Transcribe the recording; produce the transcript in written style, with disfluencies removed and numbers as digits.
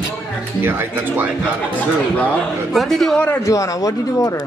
Yeah, that's why I got it. What did you order, Joanna? What did you order?